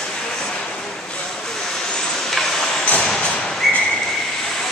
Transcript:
(no speech)